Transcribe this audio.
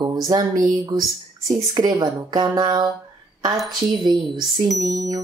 Com os amigos, se inscreva no canal, ativem o sininho.